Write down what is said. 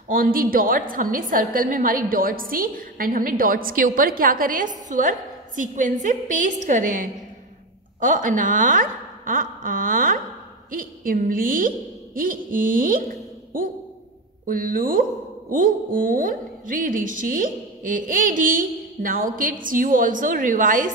On the dots. हमने circle में हमारी डॉट्स थी एंड हमने डॉट्स के ऊपर क्या करे हैं, स्वर सीक्वेंस से पेस्ट करे हैं। अ अनार, आ आम, ई इमली, ई ईख, उ उल्लू, उ ऊन, री ऋषि, ए AD. Now kids, you also revise.